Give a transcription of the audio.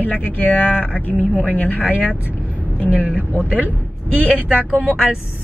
Es la que queda aquí mismo en el Hyatt, en el hotel. Y está como al